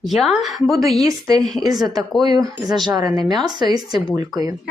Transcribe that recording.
Я буду їсти із отакою зажарене м'ясо із цибулькою.